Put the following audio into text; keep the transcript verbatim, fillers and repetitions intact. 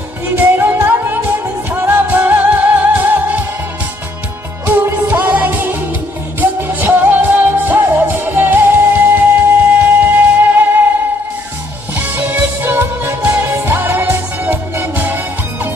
이대로 남이 되는 사람아, 우리 사랑이 연기처럼 사라지네. 다시 할 수 없는 날, 사랑할 수 없는 날.